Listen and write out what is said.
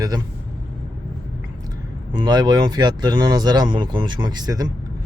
Dedim. Hyundai Bayon fiyatlarına nazaran bunu konuşmak istedim.